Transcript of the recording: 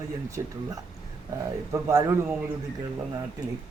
ജനിച്ചിട്ടുള്ള ഇപ്പം പാലോട് മുഹമ്മദ് കുട്ടിക്കുള്ള നാട്ടിൽ.